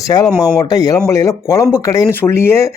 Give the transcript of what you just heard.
சேலம் மாவட்டம் இளம்பிள்ளையில் குழம்பு கடைன்னு சொல்லியே.